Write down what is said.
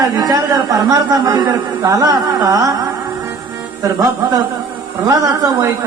विचार जर परमार्थामध्ये जर झाला असता तर भक्त प्रल्हादाचं वय.